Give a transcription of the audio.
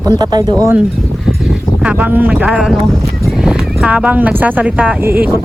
Punta tayo doon. Habang nagsasalita, iikot.